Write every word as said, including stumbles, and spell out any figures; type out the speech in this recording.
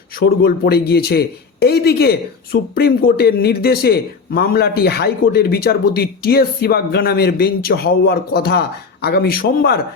শোরগোল পড়ে গিয়েছে। এইদিকে সুপ্রিম কোর্টের নির্দেশে মামলাটি হাইকোর্টের বিচারপতি টি এস শিবজ্ঞানমের বেঞ্চে হওয়ার কথা। আগামী সোমবার।